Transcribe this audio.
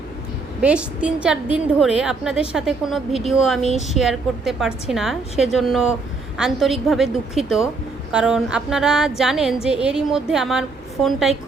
বেশ 3-4 দিন ধরে আপনাদের সাথে কোনো ভিডিও আমি শেয়ার করতে পারছি না, সেজন্য আন্তরিকভাবে দুঃখিত। কারণ আপনারা জানেন যে এরই মধ্যে আমার ফোনটাই।